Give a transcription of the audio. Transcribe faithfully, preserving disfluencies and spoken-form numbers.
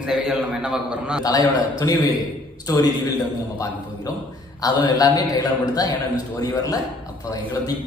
இந்த வீடியோவில் நம்ம என்ன பார்க்க போறோம்னா, தலையோட துணிவு ஸ்டோரி ரிவீல்டு வந்து நம்ம பார்க்க போகிறோம். அதுவும் எல்லாமே ட்ரெய்லர் மட்டும் தான், ஏன்னா இன்னும் ஸ்டோரி வரல. அப்புறம் எங்களை தூக்கி.